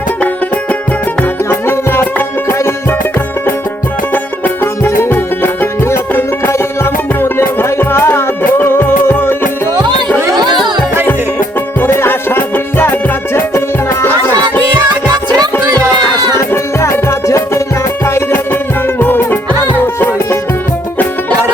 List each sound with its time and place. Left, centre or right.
1.5 s music: left
4.1 s music: left
11.8 s music: left
16.4 s music: left